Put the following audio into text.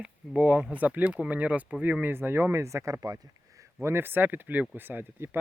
Бо за плівку мені розповів мій знайомий з Закарпаття. Вони все під плівку садять. І